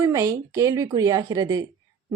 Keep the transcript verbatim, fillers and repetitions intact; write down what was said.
தூய்மை கேள்விக்குறியாகிறது.